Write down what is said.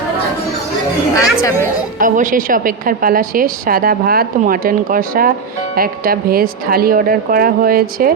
আচ্ছা বেশ। অবশেষে অপেক্ষার পালা শেষ। সাদা ভাত, মাটন কষা, একটা ভেজ থালি অর্ডার করা হয়েছে।